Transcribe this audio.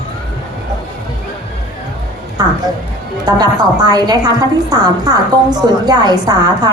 ค่ะ ลำดับต่อไปนะคะท่านที่ 3 ค่ะกงสุลใหญ่สาธาร